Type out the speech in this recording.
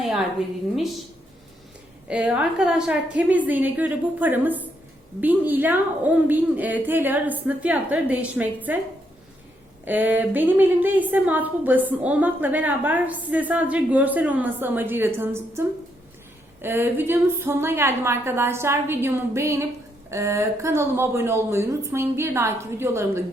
Yer verilmiş. Arkadaşlar temizliğine göre bu paramız 1000 ila 10.000 TL arasında fiyatları değişmekte. Benim elimde ise matbu basım olmakla beraber size sadece görsel olması amacıyla tanıttım. Videonun sonuna geldim arkadaşlar. Videomu beğenip kanalıma abone olmayı unutmayın. Bir dahaki videolarımda